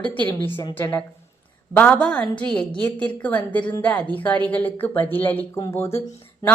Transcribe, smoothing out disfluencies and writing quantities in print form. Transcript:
திரும்பி சென்றனர். பாபா அன்று யக்ஞத்திற்கு வந்திருந்த அதிகாரிகளுக்கு பதிலளிக்கும் போது.